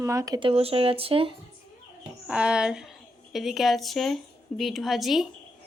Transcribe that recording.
মা খেতে বসে গেছে, আর এদিকে আছে বিট ভাজি।